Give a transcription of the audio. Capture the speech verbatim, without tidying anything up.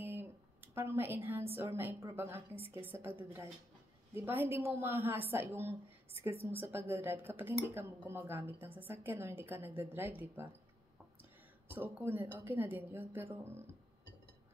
Parang ma-enhance or ma-improve ang aking skills sa pagdadrive. 'Di ba? Hindi mo mahasa yung skills mo sa pagdadrive kapag hindi ka gumagamit ng sasakyan or hindi ka nagda-drive, 'di ba? So, okay na, okay na din yun. Pero,